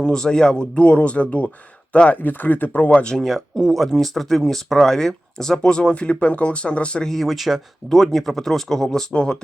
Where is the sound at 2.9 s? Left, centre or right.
Centre.